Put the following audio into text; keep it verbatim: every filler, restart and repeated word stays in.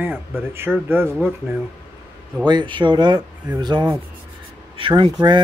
Amp, but it sure does look new. The way it showed up, it was all shrink wrapped.